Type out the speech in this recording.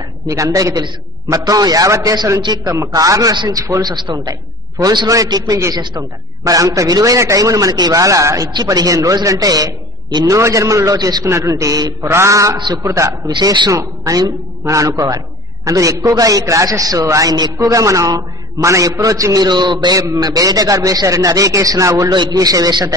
మీకు అందరికీ తెలుసు. మొత్తం యావత్ దేశం నుంచి కార్నర్స్ నుంచి ఫోన్స్ వస్తూ ఉంటాయి, ఫోన్స్ లోనే ట్రీట్మెంట్ చేసేస్తూ ఉంటారు. మరి అంత విలువైన టైమును మనకి ఇవాళ ఇచ్చి 15 రోజులంటే ఎన్నో జన్మల్లో చేసుకున్నటువంటి పురా సుకృత విశేషం అని మనం అనుకోవాలి. అందులో ఎక్కువగా ఈ క్లాసెస్ ఆయన్ని ఎక్కువగా మనం మన అప్రోచ్ మీరు బేరేట గారు వేశారండి, అదే కేసు నా ఊళ్ళో ఇగ్నీషియా వేసాను.